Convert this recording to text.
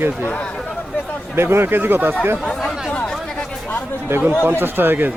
KG. বেগুনের KG কত আজকে? বেগুন 50 টাকা কেজি।